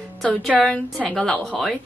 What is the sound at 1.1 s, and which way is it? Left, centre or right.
Speech, centre.